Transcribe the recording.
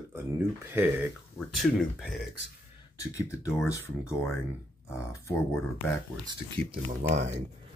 A new peg, or two new pegs, to keep the doors from going forward or backwards, to keep them aligned.